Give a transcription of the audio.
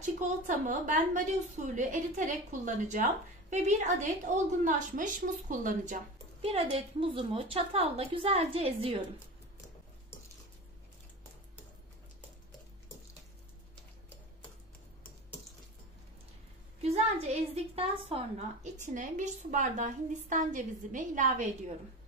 Çikolatamı benmari usulü eriterek kullanacağım ve bir adet olgunlaşmış muz kullanacağım. Bir adet muzumu çatalla güzelce eziyorum. Güzelce ezdikten sonra içine bir su bardağı Hindistan cevizimi ilave ediyorum.